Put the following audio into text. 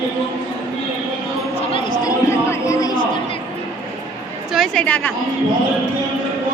সবার স্টাইল। ওই সাইড আগা।